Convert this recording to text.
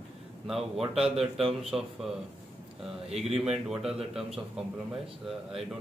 Now, what are the terms of agreement, what are the terms of compromise? I don't.